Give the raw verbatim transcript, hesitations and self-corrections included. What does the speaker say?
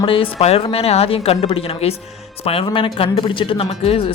നമ്മൾ ഈ സ്പൈഡർമാനെ ആദ്യം കണ്ടുപിടിക്കണം ഗൈസ്. സ്പൈഡർമാനെ കണ്ടുപിടിച്ചിട്ട് നമുക്ക്.